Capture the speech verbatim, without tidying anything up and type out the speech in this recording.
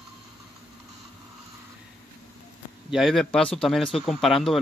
Y ahí de paso también estoy comparando.